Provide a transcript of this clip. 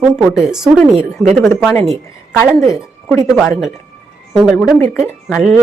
Spoon போட்டு சுடுநீர், வெதுவெதுப்பான நீர் கலந்து குடித்து வாருங்கள். உங்கள் உடம்பிற்கு நல்ல